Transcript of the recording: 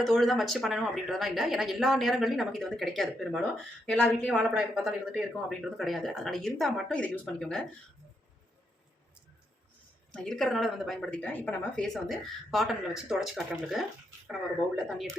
தோல் தான் வச்சு பண்ணணும் அப்படின்றதெல்லாம் இல்லை. ஏன்னா எல்லா நேரங்கள்லையும் நமக்கு இது வந்து கிடைக்காது. பெரும்பாலும் எல்லா வீட்லேயும் வாழைப்பழம் எப்போ பார்த்தாலும் இருந்துகிட்டே இருக்கும் அப்படின்றது கிடையாது. அதனால இருந்தால் மட்டும் இதை யூஸ் பண்ணிக்கோங்க. நான் இருக்கிறதுனால வந்து பயன்படுத்திட்டேன். இப்போ நம்ம ஃபேஸை வந்து காட்டனில் வச்சு தொடச்சி காட்டுறேன் உங்களுக்கு. இப்போ நம்ம ஒரு பவுலில் தண்ணி எடுத்து.